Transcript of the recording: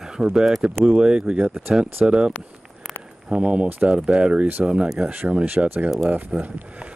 We're back at Blue Lake. We got the tent set up. I'm almost out of battery, so I'm not sure how many shots I got left, but